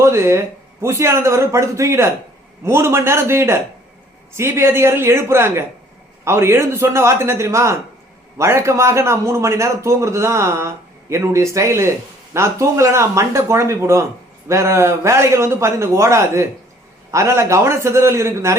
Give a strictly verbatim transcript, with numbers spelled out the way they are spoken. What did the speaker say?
போது புஸ்ஸி ஆனந்த் அவர்கள் படுத்து தூங்கிட்டார். மூணு மணி நேரம் தூங்கிட்டார். சிபிஐ அதிகாரிகள் எழுப்புறாங்க. அவர் எழுந்து சொன்ன வார்த்தை என்ன தெரியுமா? வழக்கமாக நான் மூணு மணி நேரம் தூங்குறது தான் என்னுடைய ஸ்டைலு. நான் தூங்கலைன்னா மண்டை குழம்பி போடும், வேற வேலைகள் வந்து பார்த்தீங்கன்னா ஓடாது. அதனால கவன சிதறல் இருக்கு நிறைய.